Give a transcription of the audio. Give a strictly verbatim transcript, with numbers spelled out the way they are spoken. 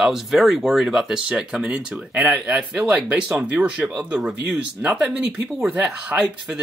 I was very worried about this set coming into it. And I, I feel like based on viewership of the reviews, not that many people were that hyped for this.